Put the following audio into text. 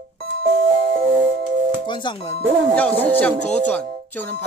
关上门，钥匙向左转就能。